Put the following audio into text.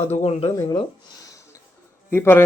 അതുകൊണ്ട് നിങ്ങൾ ഈ പറയുന്ന